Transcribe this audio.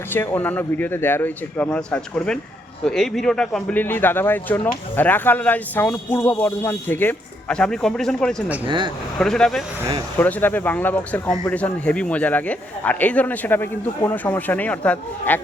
থাকছে, অন্যান্য ভিডিওতে দেওয়া রয়েছে, একটু আপনারা সার্চ করবেন। তো এই ভিডিওটা কমপ্লিটলি দাদাভাইয়ের জন্য, রাখাল রাজ সাউন্ড পূর্ব বর্ধমান থেকে। আচ্ছা, আপনি কম্পিটিশন করেছেন নাকি? হ্যাঁ। ছোটো সেটআপে? হ্যাঁ। ছোটো সেটআপে বাংলা বক্সের কম্পিটিশন হেভি মজা লাগে। আর এই ধরনের সেটআপে কিন্তু কোনো সমস্যা নেই, অর্থাৎ এক।